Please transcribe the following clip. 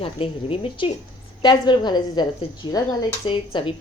घातले हिरवी मिरची, त्याचबरोबर घालायचे जरासं जिरं घालायचे, चवी.